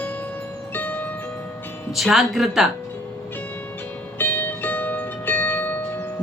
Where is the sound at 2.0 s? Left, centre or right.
Centre.